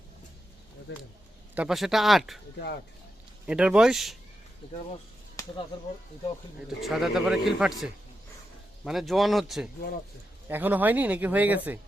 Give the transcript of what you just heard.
দেখেন। তারপর সেটা 8। এটা 8। এটার বয়স? এটার বয়স 6 দাঁতের পর এটাও খিল। এটা 6 দাঁতের পরে খিল ফাটছে, মানে জোয়ান হচ্ছে। জোয়ান হচ্ছে। এখনো হয়নি নাকি হয়ে গেছে?